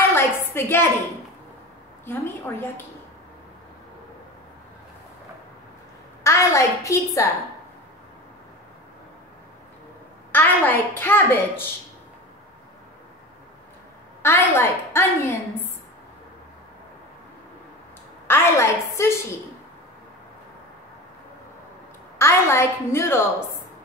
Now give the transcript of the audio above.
I like spaghetti. Yummy or yucky? I like pizza. I like cabbage. I like onions. I like sushi. I like noodles.